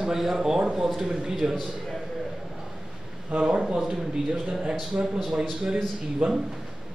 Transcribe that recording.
Y are odd positive integers, then x square plus y square is even.